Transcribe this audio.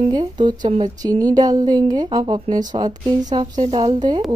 2 चम्मच चीनी डाल देंगे, आप अपने स्वाद के हिसाब से डाल दें।